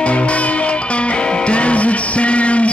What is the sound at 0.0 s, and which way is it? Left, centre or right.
Music, left.